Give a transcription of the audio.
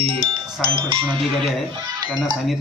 सहाय्यक प्रशासन अधिकारी आहे, त्यांना सांगितलं.